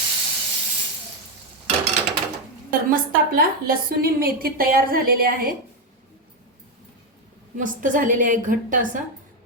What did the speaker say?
तर मस्त आपला लसूणी मेथी तयार झालेले आहे, मस्त झालेले आहे घट्ट असं.